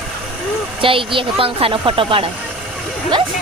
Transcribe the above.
જઈ ગયા કે પંખાનો ફોટો પાડો બસ.